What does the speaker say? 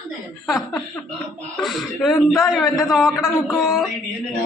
എന്താ ഇവന്റെ നോക്കണ കുക്കു.